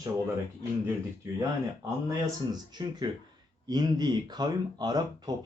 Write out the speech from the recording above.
Olarak indirdik diyor. Yani anlayasınız. Çünkü indiği kavim Arap.